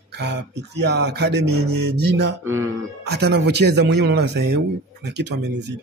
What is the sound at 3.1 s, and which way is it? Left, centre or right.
Speech, right.